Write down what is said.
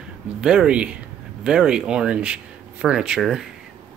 Very, very orange furniture.